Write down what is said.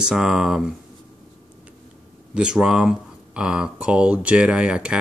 This ROM called Jedi.